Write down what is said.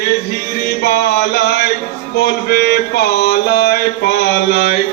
ঝিরি বালাই বলবে পালাই পালাই।